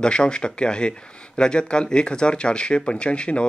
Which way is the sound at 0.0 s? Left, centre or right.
Left.